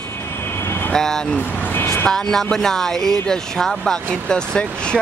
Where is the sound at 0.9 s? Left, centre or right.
Centre.